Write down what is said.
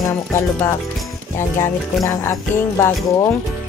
Kalubak. Yan, gamit ko na ang aking bagong